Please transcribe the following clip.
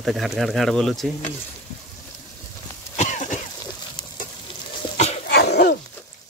ଘାଟ ଘାଟ ଘାଟ ବୋଲୁଛି।